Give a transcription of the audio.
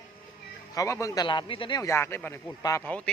เขามาเบิ่งตลาดมีแต่แนวอยากได้บัดนี้พูนปลาเผาเต็ม